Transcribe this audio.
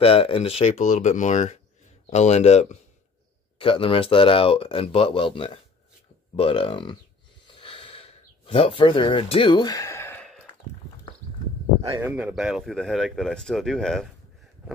that into shape a little bit more, I'll end up cutting the rest of that out and butt welding it. But without further ado, I am going to battle through the headache that I still do have. I'm